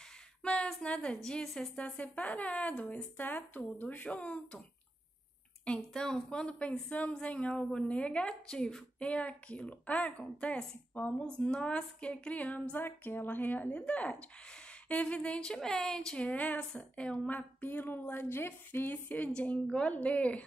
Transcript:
Mas nada disso está separado, está tudo junto. Então, quando pensamos em algo negativo e aquilo acontece, fomos nós que criamos aquela realidade. Evidentemente, essa é uma pílula difícil de engolir.